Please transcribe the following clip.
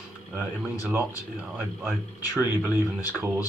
It means a lot. I truly believe in this cause.